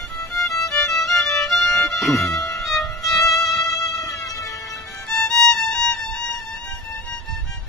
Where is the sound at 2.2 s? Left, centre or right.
Left.